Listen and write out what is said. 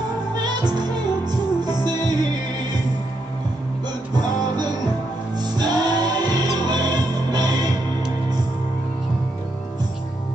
It's clear to see. But darling, stay with me.